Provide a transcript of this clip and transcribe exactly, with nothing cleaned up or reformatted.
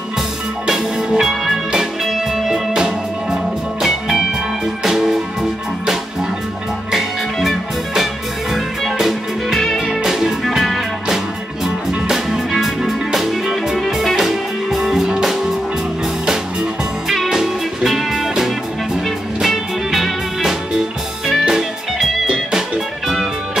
(no speech)